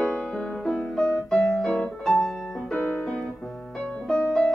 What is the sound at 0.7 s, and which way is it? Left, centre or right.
Piano, centre.